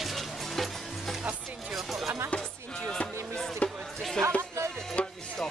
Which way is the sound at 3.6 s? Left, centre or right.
Left.